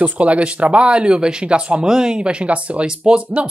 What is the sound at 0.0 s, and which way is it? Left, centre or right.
Speech, right.